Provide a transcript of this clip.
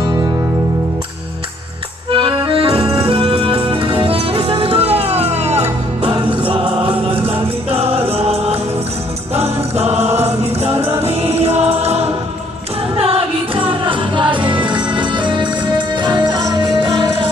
Canta, canta guitarra, canta guitarra mía. Canta guitarra galega, canta guitarra.